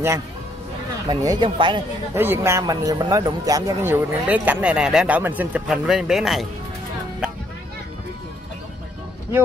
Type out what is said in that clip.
Nha. Mình nghĩ chứ không phải ở Việt Nam mình nói đụng chạm cho cái nhiều bé cảnh này nè, để đổi mình xin chụp hình với em bé này.